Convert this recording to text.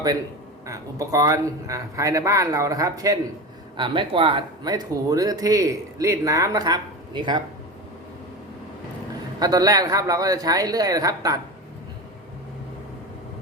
เป็น อุปกรณ์ภายในบ้านเรานะครับ เช่นไม้กวาดไม้ถูหรือที่รีดน้ำนะครับนี่ครับ ขั้นตอนแรกนะครับเราก็จะใช้เลื่อยนะครับ ตัด